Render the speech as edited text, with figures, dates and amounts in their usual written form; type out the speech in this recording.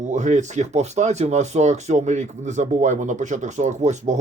Грецьких повстанців на 47-й рік, не забуваємо, на початок 48-го.